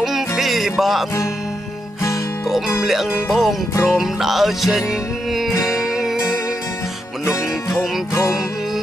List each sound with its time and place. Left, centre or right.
0.0 s music: centre
2.8 s music: centre
7.2 s music: left